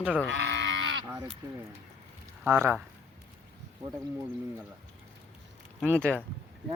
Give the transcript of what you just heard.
అంటాడు. ఆరు. ఆరా? పూటకు మూడు మింగల. మింగితే.